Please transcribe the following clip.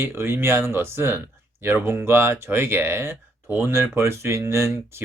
의미하는 것은 여러분과 저에게 돈을 벌 수 있는